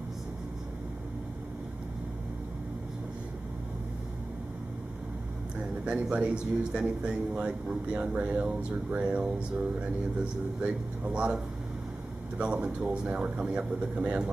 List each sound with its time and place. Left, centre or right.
5.9 s speech: centre
10.6 s speech: centre